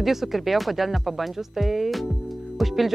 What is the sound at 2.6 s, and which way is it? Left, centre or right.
Music, centre.